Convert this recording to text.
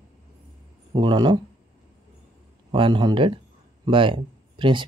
ଗୁଣନ 100 Bai.